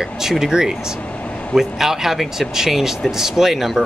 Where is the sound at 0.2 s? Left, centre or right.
Centre.